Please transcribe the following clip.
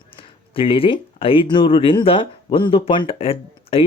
ತಿಳಿರಿ, 500ರಿಂದ 1.